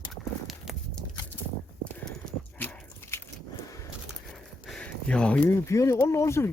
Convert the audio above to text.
야, 이 비열이 올라올수록.